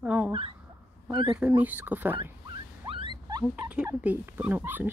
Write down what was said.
Ja, vad är det för myskofärg? Och det är vit på nosen.